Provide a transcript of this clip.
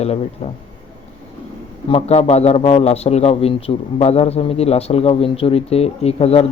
भेटला. मका बाजारभाव लासलगाव विंचूर बाजार समिती लासलगाव विंचूर इथे 1000.